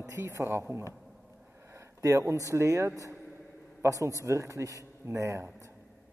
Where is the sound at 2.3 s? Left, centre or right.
Right.